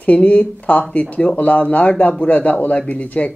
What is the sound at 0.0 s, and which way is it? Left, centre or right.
A man's voice, left.